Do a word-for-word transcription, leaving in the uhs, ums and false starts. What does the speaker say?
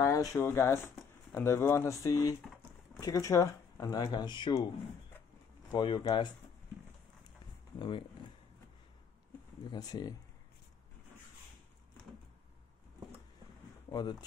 I show you guys, and if you want to see picture, and I can show for you guys. We, you can see all the.